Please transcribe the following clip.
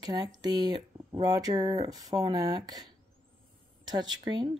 Connect the Roger Phonak touchscreen.